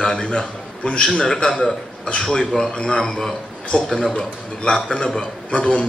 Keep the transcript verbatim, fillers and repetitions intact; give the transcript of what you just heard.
ꯅꯤꯅ ꯄꯨꯟꯁꯤꯟꯅꯔꯀꯥꯟꯗ ꯑꯁꯣꯏꯕ ꯑꯉꯥꯝꯕ ꯊꯣꯛꯇꯅꯕ ꯑꯗꯨ ꯂꯥꯛꯇꯅꯕ ꯃꯗꯣꯝ।